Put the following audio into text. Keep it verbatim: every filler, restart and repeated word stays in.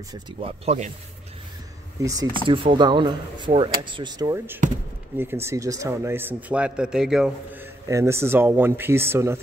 fifty watt plug-in. These seats do fold down for extra storage, and you can see just how nice and flat that they go. And this is all one piece, so nothing